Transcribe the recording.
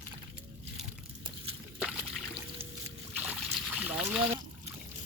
বাবু।